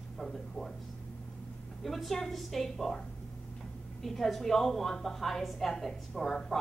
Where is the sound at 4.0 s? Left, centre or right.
Centre.